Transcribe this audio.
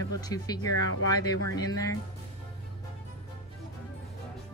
Able to figure out why they weren't in there.